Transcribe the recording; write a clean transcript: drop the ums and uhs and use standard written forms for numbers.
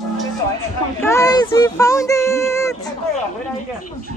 Guys, we found it!